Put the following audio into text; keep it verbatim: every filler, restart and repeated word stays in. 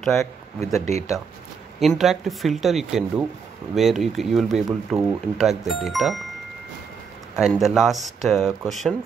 Interact with the data. Interactive filter you can do, where you, you will be able to interact the data. And the last uh, question.